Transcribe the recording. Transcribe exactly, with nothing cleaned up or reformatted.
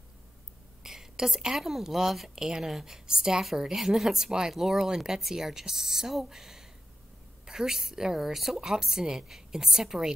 Does Adam love Anna Stafford? And that's why Laurel and Betsy are just so pers- or so obstinate in separating.